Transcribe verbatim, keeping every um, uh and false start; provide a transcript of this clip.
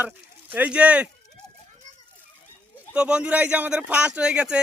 এই যে তো বন্ধুরা, এই যে আমাদের ফার্স্ট হয়ে গেছে।